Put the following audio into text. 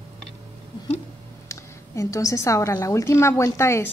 Entonces ahora la última vuelta es